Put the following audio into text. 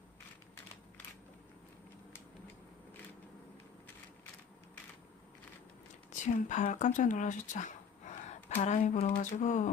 지금 바로 깜짝 놀라셨죠? 바람이 불어가지고.